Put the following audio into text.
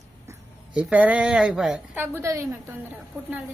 అయిపోయారే అయిపోయా. తగ్గుతుంది ఈమెకు తొందరగా పుట్నాలు.